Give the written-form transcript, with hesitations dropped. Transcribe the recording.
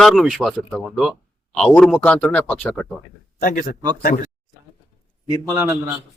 ಎಲ್ಲರನ್ನು ವಿಶ್ವಾಸಕ್ಕೆ ತಗೊಂಡು ಅವ್ರ ಮುಖಾಂತರನೇ ಪಕ್ಷ ಕಟ್ಟೋನಿದೆ. Thank you sir, thank you. Nirmalanandanath.